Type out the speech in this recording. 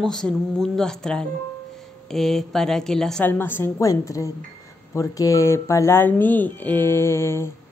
En un mundo astral, para que las almas se encuentren, porque Palalmi.